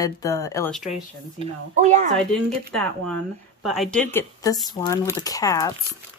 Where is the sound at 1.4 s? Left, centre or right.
Right.